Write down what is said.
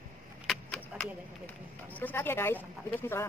Suka hati ya guys. Suka hati ya guys. Bebas nih soalnya.